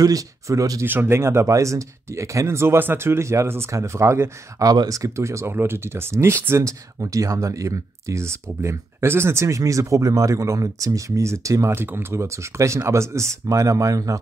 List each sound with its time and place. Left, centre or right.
0.0 s speech: right
0.8 s speech: right
11.7 s speech: right